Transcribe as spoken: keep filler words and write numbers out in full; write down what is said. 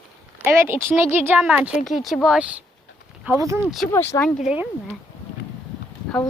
Evet, içine gireceğim ben çünkü içi boş. Havuzun içi boş lan, girelim mi? Havuz.